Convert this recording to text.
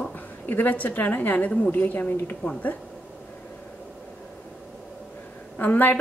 ഇത് വെച്ചിട്ടാണ് ഞാനിത് മൂടി വയ്ക്കാൻ വേണ്ടിയിട്ട് പോണത്. നന്നായിട്ട്.